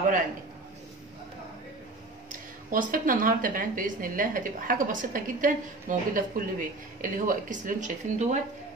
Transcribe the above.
عبارة عن إيه. وصفتنا النهارده يا بنات بإذن الله هتبقى حاجة بسيطة جدا موجودة في كل بيت، اللي هو الكيس اللي أنتم شايفين دوت.